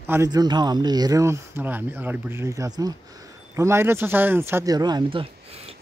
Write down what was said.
अनि जुन ठाउँ हामीले हेऱ्यौँ र हामी अगाडि बढिरहेका छौँ। रमाइलो छ साथीहरू, हामी त।